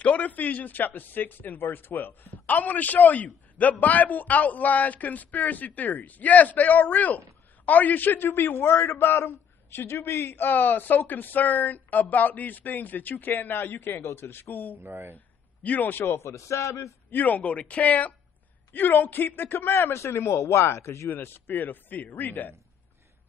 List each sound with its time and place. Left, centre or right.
0.0 s a man's voice: left
14.8 s speech: right
15.1 s a man's voice: left
16.3 s a man's voice: left
17.1 s a man's voice: left